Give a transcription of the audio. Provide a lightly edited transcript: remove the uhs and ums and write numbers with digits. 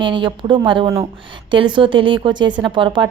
నేను ఎప్పుడూ మరువను. తెలుసో తెలియకో చేసిన పొరపాటు.